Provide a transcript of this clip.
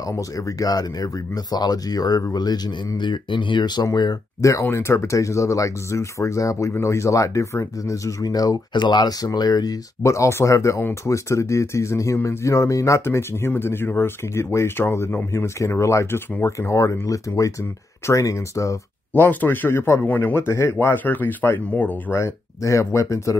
Almost every god in every mythology or every religion in here somewhere. Their own interpretations of it, like Zeus, for example, even though he's a lot different than the Zeus we know, has a lot of similarities, but also have their own twist to the deities and humans. You know what I mean? Not to mention humans in this universe can get way stronger than normal humans can in real life just from working hard and lifting weights and training and stuff. Long story short, you're probably wondering, what the heck? Why is Hercules fighting mortals, right? They have weapons that are